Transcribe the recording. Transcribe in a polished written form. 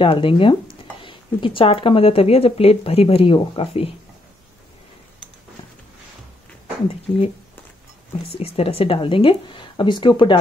डाल देंगे हम, क्योंकि चाट का मज़ा तभी है जब प्लेट भरी भरी हो काफ़ी। देखिए बस इस तरह से डाल देंगे। अब इसके ऊपर डाल